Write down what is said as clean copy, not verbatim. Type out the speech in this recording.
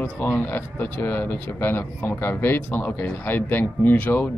Het gewoon echt dat je bijna van elkaar weet van oké, hij denkt nu zo.